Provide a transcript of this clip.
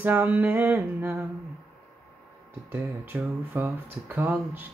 I'm in now. Today I drove off to college.